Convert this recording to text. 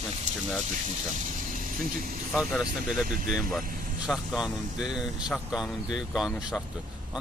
Mən fikirlərə düşmüşəm. Çünki xalq arasında belə bir deyim var. Şah qanun deyil, şah qanun deyil, qanun şahdır.